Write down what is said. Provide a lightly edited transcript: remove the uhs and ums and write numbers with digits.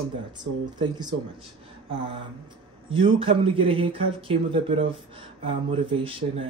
That. So thank you so much. You coming to get a haircut came with a bit of motivation.